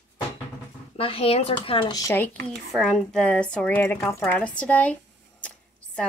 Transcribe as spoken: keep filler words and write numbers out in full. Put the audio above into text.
My hands are kind of shaky from the psoriatic arthritis today. So